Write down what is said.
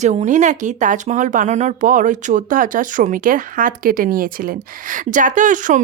যে উনি নাকি তাজমহল বানানোর পর ওই 14,000 শ্রমিকের হাত কেটে নিয়েছিলেন, যাতে ওই শ্রমিক।